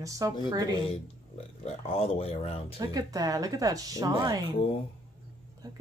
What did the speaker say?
It's so Look at the pretty. way, like, all the way around too. Look at that. Look at that Isn't that shine. cool? Look.